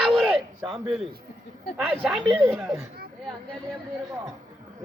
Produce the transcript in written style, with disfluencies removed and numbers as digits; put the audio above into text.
ஊரு? சாம்பேலி. சாம்பி.